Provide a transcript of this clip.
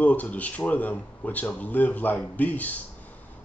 Will to destroy them which have lived like beasts.